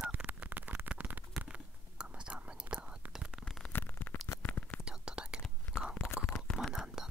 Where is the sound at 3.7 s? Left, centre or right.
Left.